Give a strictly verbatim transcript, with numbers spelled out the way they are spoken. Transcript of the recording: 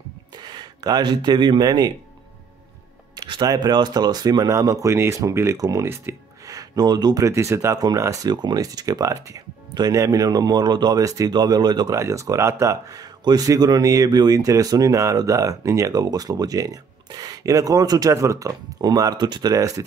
Kažite vi meni, šta je preostalo svima nama koji nismo bili komunisti, no odupreti se takvom nasilju komunističke partije? To je neminovno moralo dovesti i dovelo je do građanskog rata, koji sigurno nije bio u interesu ni naroda, ni njegovog oslobođenja. I na koncu četvrto, u martu četrdeset.